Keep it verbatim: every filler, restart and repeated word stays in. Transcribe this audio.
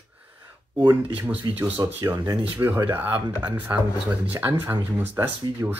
Und ich muss Videos sortieren, denn ich will heute Abend anfangen, beziehungsweise nicht anfangen, ich muss das Video